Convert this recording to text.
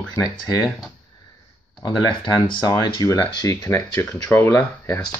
Connect here. On the left hand side you will actually connect your controller. It has to